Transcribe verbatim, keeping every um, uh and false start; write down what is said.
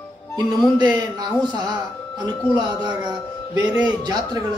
ಇನ್ನು ಮುಂದೆ ನಾವು ಸಹ ಅನುಕೂಲ ಆದಾಗ ಬೇರೆ ಜಾತ್ರೆಗಳ.